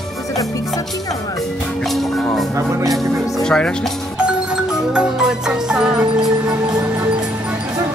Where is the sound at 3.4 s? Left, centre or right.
Centre.